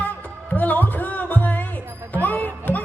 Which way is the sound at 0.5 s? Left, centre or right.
Left.